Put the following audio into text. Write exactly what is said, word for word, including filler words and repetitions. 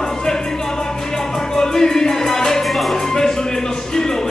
Ψεύτικα δάκρυα απ' τα κολλήρια ήταν έτοιμα. Παίζουνε το σκύλο.